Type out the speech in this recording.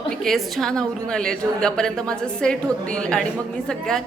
मी केस छान आवरून आले, जे उद्यापर्यंत माझे सेट होतील आणि मग मी सगळ्या.